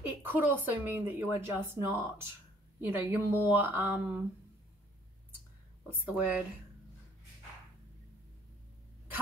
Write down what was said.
It could also mean that you are just not, you know, you're more, what's the word?